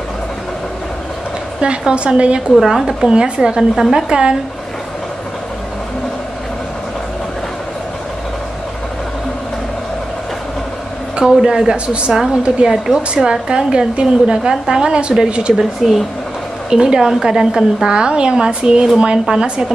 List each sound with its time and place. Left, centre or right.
1.6 s a woman's voice: right
2.6 s a woman's voice: centre
3.1 s a woman's voice: right
11.1 s a woman's voice: centre
15.8 s a woman's voice: centre
16.7 s a woman's voice: centre
17.8 s a woman's voice: right